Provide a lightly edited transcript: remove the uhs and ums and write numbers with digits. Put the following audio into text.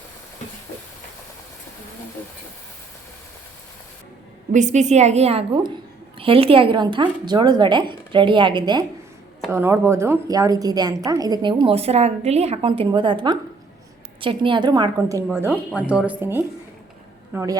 ಬಿಸಿ ಬಿಸಿಯಾಗಿ ಹಾಗೂ ಹೆಲ್ತಿಯಾಗಿರುವಂಥ ಜೋಳದ ವಡೆ ರೆಡಿಯಾಗಿದೆ. ಸೊ ನೋಡ್ಬೋದು ಯಾವ ರೀತಿ ಇದೆ ಅಂತ. ಇದಕ್ಕೆ ನೀವು ಮೊಸರಾಗಲಿ ಹಾಕ್ಕೊಂಡು ತಿನ್ಬೋದು ಅಥವಾ ಚಟ್ನಿ ಆದರೂ ಮಾಡ್ಕೊಂಡು ತಿನ್ಬೋದು. ಒಂದು ತೋರಿಸ್ತೀನಿ ನೋಡಿ.